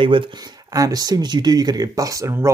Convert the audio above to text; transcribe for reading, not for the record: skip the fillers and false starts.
With. And as soon as you do, you're going to go bust and roll.